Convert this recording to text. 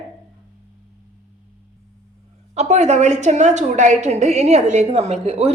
അപ്പോൾ ഇതാ വെളിച്ചെണ്ണ ചൂടായിട്ടുണ്ട്. ഇനി അതിലേക്ക് നമ്മൾക്ക് ഒരു